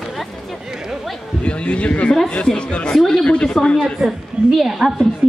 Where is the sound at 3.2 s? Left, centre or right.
Left.